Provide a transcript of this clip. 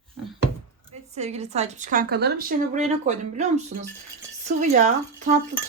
Evet sevgili takipçi kankalarım. Şimdi buraya ne koydum biliyor musunuz? Sıvı yağ, tatlı.